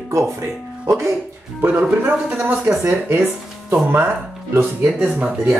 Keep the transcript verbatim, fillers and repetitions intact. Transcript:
Cofre, ¿ok? Bueno, lo primero que tenemos que hacer es tomar los siguientes materiales.